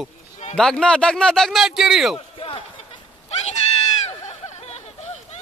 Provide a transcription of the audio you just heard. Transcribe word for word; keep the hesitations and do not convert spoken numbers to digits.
Догнать, догнать, догнать, Кирилл!